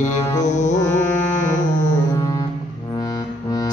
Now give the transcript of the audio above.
हो।